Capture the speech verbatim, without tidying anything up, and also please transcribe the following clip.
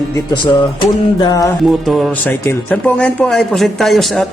Dito sa Honda Motorcycle. Saan po ngayon po ay proceed tayo sa